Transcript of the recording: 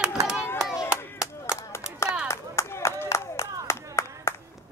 Good job.